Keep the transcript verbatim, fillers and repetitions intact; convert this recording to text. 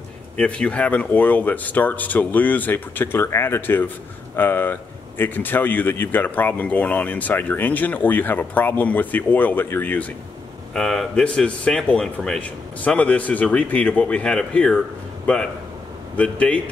If you have an oil that starts to lose a particular additive, uh, it can tell you that you've got a problem going on inside your engine, or you have a problem with the oil that you're using. Uh, this is sample information. Some of this is a repeat of what we had up here, but the date